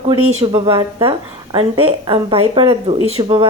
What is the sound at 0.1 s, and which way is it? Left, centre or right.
Speech, right.